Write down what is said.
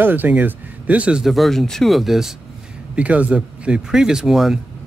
Other thing is, this is the version 2 of this, because the previous one